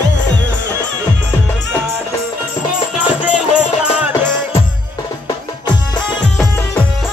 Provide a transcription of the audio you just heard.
मौका दे, मौका दे।